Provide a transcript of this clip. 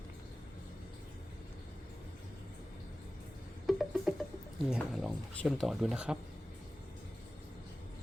นี่ฮะลองเชื่อมต่อดูนะครับ